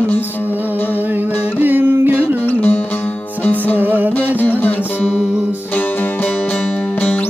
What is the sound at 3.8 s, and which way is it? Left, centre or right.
Music, right.